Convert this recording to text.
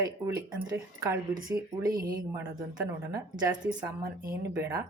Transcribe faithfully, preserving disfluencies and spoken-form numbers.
ಹುಳಿ ಅಂದರೆ ಕಾಳು ಬಿಡಿಸಿ ಹುಳಿ ಹೇಗೆ ಮಾಡೋದು ಅಂತ ನೋಡೋಣ. ಜಾಸ್ತಿ ಸಾಮಾನು ಏನು ಬೇಡ.